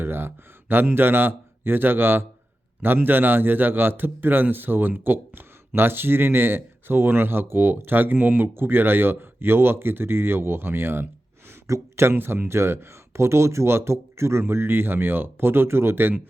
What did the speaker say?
남자나 여자가 특별한 서원 꼭 나실인의 서원을 하고 자기 몸을 구별하여 여호와께 드리려고 하면 6장 3절 포도주와 독주를 멀리하며 포도주로 된